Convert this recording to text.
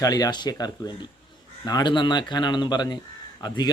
രാഷ്ട്രീയക്കാർക്ക് വേണ്ടി നാട് നന്നാക്കാനാണെന്നും പറഞ്ഞ് അധിക.